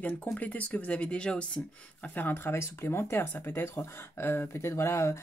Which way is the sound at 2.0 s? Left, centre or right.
Left.